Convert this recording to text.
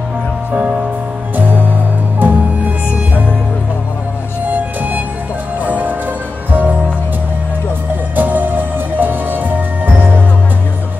竖起来的就会哗啦哗啦哗啦响，倒掉。